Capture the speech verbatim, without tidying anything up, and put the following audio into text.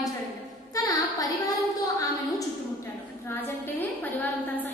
తన పరివారంతో ఆమెను చుట్టుముట్టాడు. రాజంటే పరివారం, తన.